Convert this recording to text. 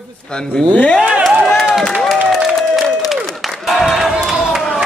10 million.